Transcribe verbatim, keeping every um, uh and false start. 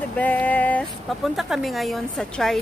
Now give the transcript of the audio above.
The best! Papunta kami ngayon sa China.